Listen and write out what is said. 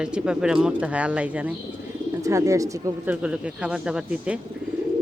চিপা পেড়ে মরতে হয় আল্লাহ জানে। ছাদে আসছি কবুতরগুলোকে খাবার দাবার দিতে।